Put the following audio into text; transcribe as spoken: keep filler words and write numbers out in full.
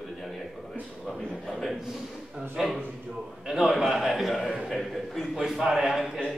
Degli anni, ecco, adesso va bene, va bene. Non sono così giovane. Eh, no, ma, eh, eh, quindi puoi fare anche.